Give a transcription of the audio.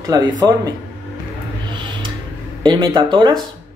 Claviforme. El metatórax.